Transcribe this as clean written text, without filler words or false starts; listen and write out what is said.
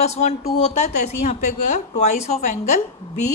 + 1 2 होता है, तो ऐसे ही यहाँ पे twice of angle B।